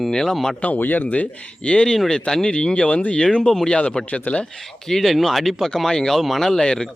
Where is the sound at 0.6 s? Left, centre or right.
Left.